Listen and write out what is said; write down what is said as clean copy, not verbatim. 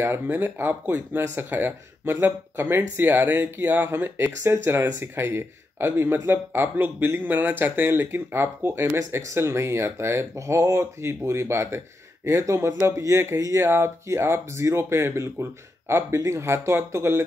यार मैंने आपको इतना सिखाया, मतलब कमेंट्स ये आ रहे हैं कि आप हमें एक्सेल चलाना सिखाइए। अभी मतलब आप लोग बिलिंग बनाना चाहते हैं लेकिन आपको MS Excel नहीं आता है, बहुत ही बुरी बात है यह तो। मतलब ये कहिए आप कि आप ज़ीरो पे हैं बिल्कुल। आप बिलिंग हाथों हाथ तो कर लेते।